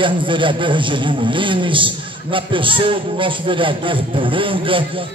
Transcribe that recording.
Vereador Angelino Lines, na pessoa do nosso vereador Burunga.